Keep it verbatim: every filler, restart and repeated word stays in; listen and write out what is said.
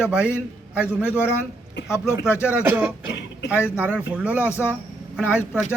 भाईन आयज उमेदवारान आपलो प्रचाराचो आयज नारळ फोडलेलो आसा आनी आयज प्रचार.